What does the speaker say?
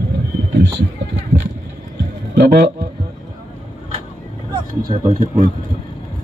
Laba.